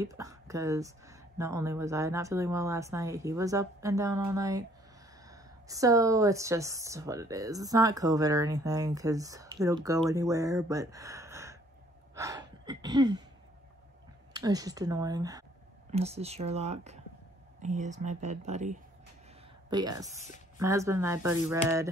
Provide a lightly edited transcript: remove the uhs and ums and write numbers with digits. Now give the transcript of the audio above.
Because not only was I not feeling well last night, he was up and down all night. So it's just what it is. It's not COVID or anything because we don't go anywhere, but it's just annoying. This is Sherlock. He is my bed buddy. But yes, my husband and I buddy read.